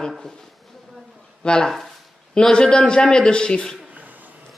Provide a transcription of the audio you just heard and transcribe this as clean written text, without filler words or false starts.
Voilà. Non, je donne jamais de chiffres.